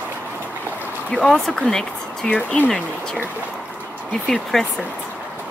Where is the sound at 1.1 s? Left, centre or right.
Centre.